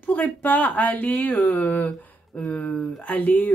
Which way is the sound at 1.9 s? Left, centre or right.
Centre.